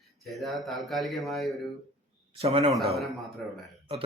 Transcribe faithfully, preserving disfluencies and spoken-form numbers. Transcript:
ചെയ്താൽ താൽക്കാലികമായ ഒരു ശമനം ഉണ്ടാവും. ശമനം മാത്രമേ ഉള്ളായിരുന്നു.